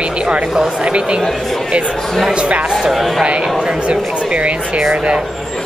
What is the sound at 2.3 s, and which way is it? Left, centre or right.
Speech, right.